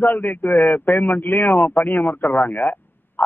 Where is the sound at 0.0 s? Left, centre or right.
Left.